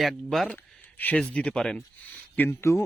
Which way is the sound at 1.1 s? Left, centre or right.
Centre.